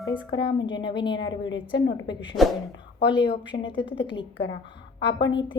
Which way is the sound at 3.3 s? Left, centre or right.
Left.